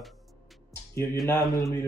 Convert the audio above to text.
Your 9mm.